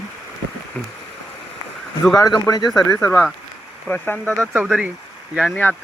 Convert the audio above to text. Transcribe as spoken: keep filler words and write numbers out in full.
जुगाड कंपनीचे सर्वे सर्वा प्रशांतदादा चौधरी यांनी आता.